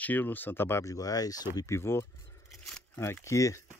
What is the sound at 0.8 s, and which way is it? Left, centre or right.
Speech, left.